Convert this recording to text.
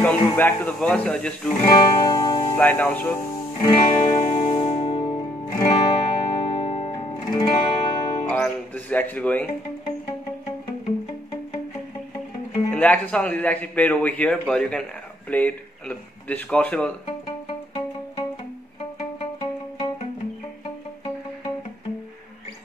Come back to the verse, I just do slide downstroke, and this is actually going. In the actual song, this is actually played over here, but you can play it on this chord shape.